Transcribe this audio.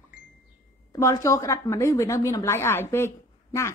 ត្បុលចូលក្តាត់មនុស្សវានៅមានតម្លៃឲ្យឯងពេកណា។